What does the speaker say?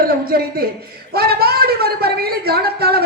உச்சரித்து வானமாடி வரும் பறவைகளை கானத்தால்.